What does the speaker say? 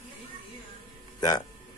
Nah.